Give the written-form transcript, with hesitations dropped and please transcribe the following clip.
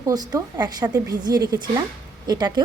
পোস্ত একসাথে ভিজিয়ে রেখেছিলাম, এটাকেও।